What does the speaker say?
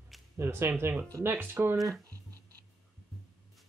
Do the same thing with the next corner.